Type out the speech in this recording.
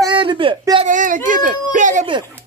Ele, B. Pega ele aqui, B. Pega, B.